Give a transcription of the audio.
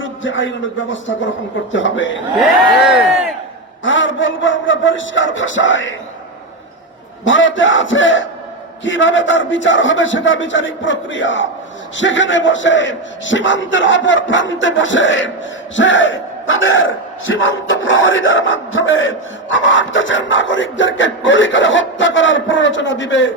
বিরুদ্ধে আইনানুগ ব্যবস্থা গ্রহণ করতে হবে। আর বলবো আমরা পরিষ্কার ভাষায়, ভারতে আছে, কিভাবে তার বিচার হবে সেটা বিচারিক প্রক্রিয়া। সেখানে বসে, সীমান্তের অপর প্রান্তে বসে সে তাদের সীমান্ত প্রহরীদের মাধ্যমে আমার দেশের নাগরিকদেরকে গুলি করে হত্যা করার প্ররোচনা দিবে।